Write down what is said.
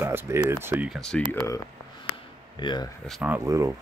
Size bed, so you can see, yeah, it's not little.